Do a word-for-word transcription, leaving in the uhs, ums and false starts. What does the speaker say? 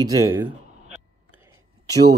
Do dual.